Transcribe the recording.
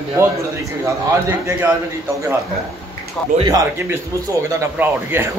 बहुत बुरे तरीके के साथ। आज देखते हैं कि आज मैं जीतता हूँ कि हारता हूँ। लो जी, हार के बिस्त बुस्त हो गया, ਤੁਹਾਡਾ ਭਰਾ ਉੱਠ ਗਿਆ।